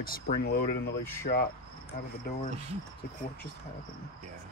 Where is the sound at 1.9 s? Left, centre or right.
Left.